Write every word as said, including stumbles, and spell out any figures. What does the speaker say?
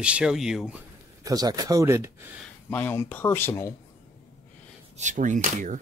To show you, because I coded my own personal screen here.